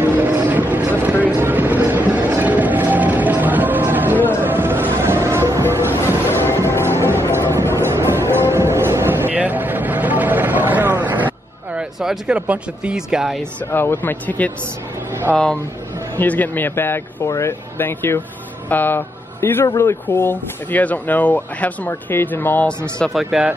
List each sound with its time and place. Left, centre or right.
0.0 s vehicle: right
4.4 s music: right
5.9 s music: left
7.8 s music: right
12.0 s speech: centre
13.7 s speech: left
23.0 s speech: centre